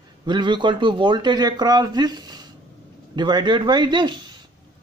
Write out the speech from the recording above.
will be equal to voltage across this divided by this.